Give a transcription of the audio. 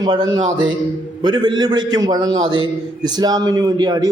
വഴങ്ങാതെ, ഒരു വെല്ലുവിളിക്കും വഴങ്ങാതെ ഇസ്ലാമിന് വേണ്ടി.